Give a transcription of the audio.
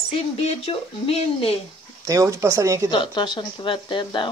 Cymbidium mini. Tem ovo de passarinho aqui dentro. Tô achando que vai até dar.